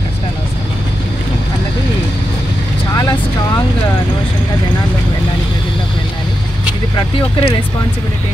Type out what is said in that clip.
కష్టాలు అవసరం అన్నది చాలా స్ట్రాంగ్ నోషన్గా జనాల్లోకి వెళ్ళాలి, ప్రజల్లోకి వెళ్ళాలి. ఇది ప్రతి ఒక్కరి రెస్పాన్సిబిలిటీ.